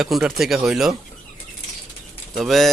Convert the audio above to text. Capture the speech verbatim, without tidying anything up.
কোনটার থেকে হইল। তবে।